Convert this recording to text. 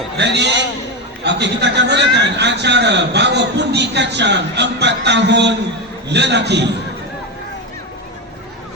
Ready? Okey, kita akan mulakan acara bawa pundi kacang 4 tahun lelaki.